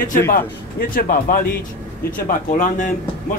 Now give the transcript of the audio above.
Nie trzeba walić, nie trzeba kolanem.